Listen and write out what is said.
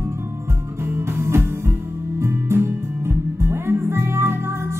Wednesday I go to